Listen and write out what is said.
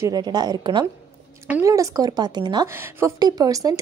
ரிலேட்டடாக இருக்கணும். உங்களோட ஸ்கோர் பார்த்தீங்கன்னா 50%